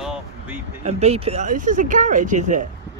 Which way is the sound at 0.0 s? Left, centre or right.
Centre.